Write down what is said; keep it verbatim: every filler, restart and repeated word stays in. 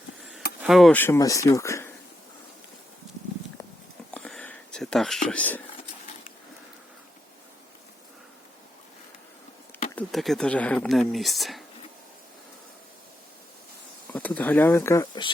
Хороший маслюк. Це так щось. Тут таке теж грибне місце. Отут галявинка.